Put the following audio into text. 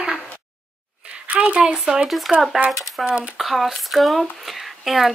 Hi guys, so I just got back from Costco and